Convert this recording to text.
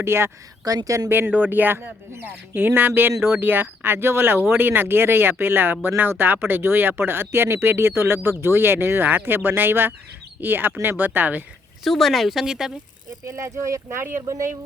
ડોડિયા, કંચનબેન ડોડિયા, હિનાબેન ડોડિયા. આ જો ઓલા હોળીના ગેરૈયા પેલા બનાવતા આપણે જોયા, પણ અત્યારની પેઢીએ તો લગભગ જોયા નહીં. હાથે બનાવ્યા એ આપને બતાવે. શું બનાવ્યું સંગીતાબેન? એ પેલા જો એક નાળિયેર બનાવ્યું.